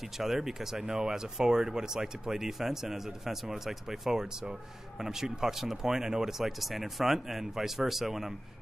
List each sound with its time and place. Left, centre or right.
0.2 s speech: centre